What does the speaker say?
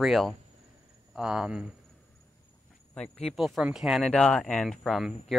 Real. Like people from Canada and from